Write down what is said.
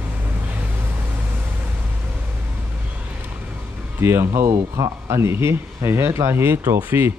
Tiang ho kha a nih hi hei hetlai hi trophy.